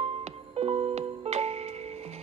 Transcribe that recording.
(no speech)